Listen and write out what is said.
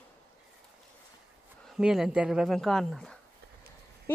Mielenterveyden kannalta.